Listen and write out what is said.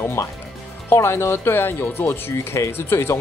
有买了。后来呢，对岸有做 GK，是最终。